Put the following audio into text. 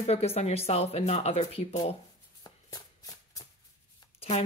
Focus on yourself and not other people. Time